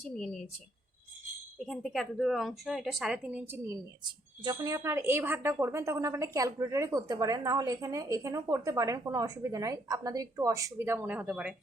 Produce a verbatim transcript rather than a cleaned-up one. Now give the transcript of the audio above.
নিয়ে নিয়েছি। এখান থেকে এত দূরের অংশ এটা সাড়ে তিন ইঞ্চি নিয়ে নিয়েছি। যখনই আপনার এই ভাগটা করবেন তখন আপনারা ক্যালকুলেটরে করতে পারেন, না হলে এখানে এখানেও করতে পারেন, কোনো অসুবিধা নয়। আপনাদের একটু অসুবিধা মনে হতে পারে।